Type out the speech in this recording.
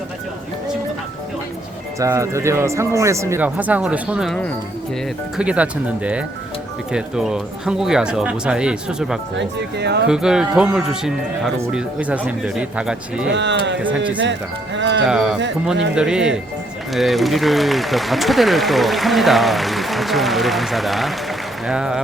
자, 드디어 성공을 했습니다. 화상으로 손을 이렇게 크게 다쳤는데 이렇게 또 한국에 와서 무사히 수술 받고 그걸 도움을 주신 바로 우리 의사 선생님들이 다 같이 이렇게 사진 찍습니다. 자, 부모님들이 우리를 또 다 초대를 또 합니다. 이 같이 온 의료봉사단. 야,